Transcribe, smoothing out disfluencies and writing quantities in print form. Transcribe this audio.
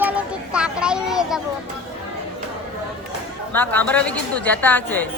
আমি ঠিক কাঁকড়াই নিয়ে যাব। মা কামড়াবে কিন্তু, জেতা আছে।